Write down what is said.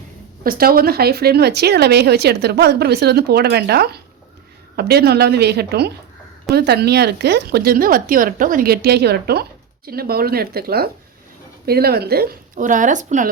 இப்போ ஸ்டவ் வந்து ஹை ஃப்ளேம்னு வச்சு நல்லா வேக வச்சு எடுத்துருப்போம். அதுக்கப்புறம் விசில் வந்து போட வேண்டாம், அப்படியே நல்லா வந்து வேகட்டும். வந்து தண்ணியாக இருக்குது, கொஞ்சம் வந்து வற்றி வரட்டும், கொஞ்சம் கெட்டியாகி வரட்டும். சின்ன பவுல் வந்து எடுத்துக்கலாம். இதில் வந்து ஒரு அரை ஸ்பூன் அளவு.